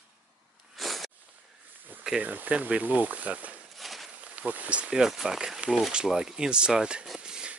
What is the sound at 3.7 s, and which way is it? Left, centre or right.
Walk, centre.